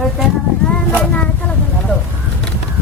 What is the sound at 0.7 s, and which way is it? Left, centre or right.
Speech, centre.